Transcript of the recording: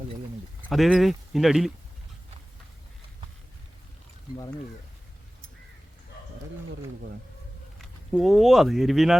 അതെ അതെ അതെ, ഇതിന്റെ അടിയിൽ. പറഞ്ഞു. ഓ, അത് എരുവീനാ.